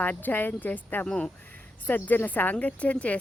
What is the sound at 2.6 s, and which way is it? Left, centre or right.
Speech, left.